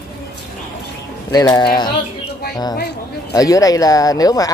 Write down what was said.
Đây là ở dưới đây là nếu mà.